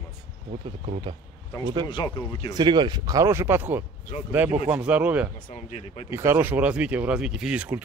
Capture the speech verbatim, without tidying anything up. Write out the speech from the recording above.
Вот это круто. Вот это- Потому что ну, жалко его выкидывать. Сергей Иванович, хороший подход. Дай бог Жалко выкидывать вам здоровья на самом деле. Поэтому и хорошего развития в развитии физической культуры.